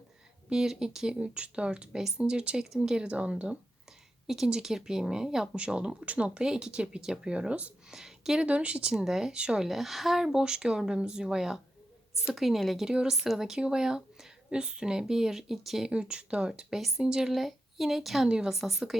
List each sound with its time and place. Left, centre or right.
0.5 s speech: centre
5.5 s speech: centre
7.9 s speech: centre
9.6 s speech: centre
15.9 s a woman's voice: centre